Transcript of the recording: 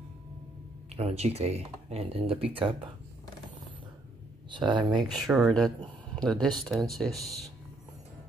GK and then the pickup. So I make sure that the distance is